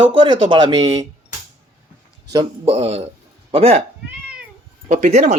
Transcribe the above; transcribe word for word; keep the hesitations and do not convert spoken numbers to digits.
लवकर येतो बाळा मी. सं ब- बाब्या, पप्पी दे ना मला.